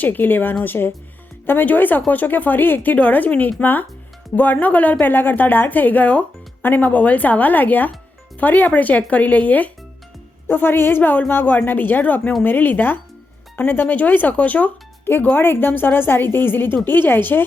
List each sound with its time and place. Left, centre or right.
0.0 s speech: left